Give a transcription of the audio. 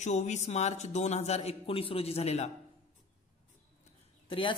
24 मार्च 2019 रोजी झालेला. तर याच.